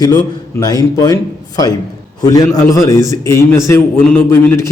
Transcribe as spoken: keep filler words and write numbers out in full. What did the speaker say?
ছিল nine point five. Julian Alvarez এই ম্যাচে উননব্বই মিনিট।